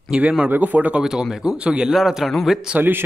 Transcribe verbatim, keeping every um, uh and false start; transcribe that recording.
ನೀವೇನು ಮಾಡಬೇಕು, photo copy ತೊಗೊಬೇಕು. ಸೊ ಎಲ್ಲರ ಹತ್ರನೂ ವಿತ್ ಸೊಲ್ಯೂಷನ್.